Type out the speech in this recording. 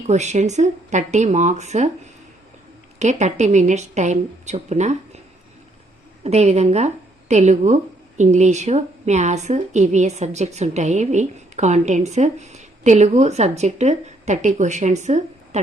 Questions 30 marks, okay, 30 minutes time చొప్పున. అదేవిధంగా Telugu, English, maths, EVS subjects ఉంటాయి. ఇవి contents. Telugu subject 30 questions.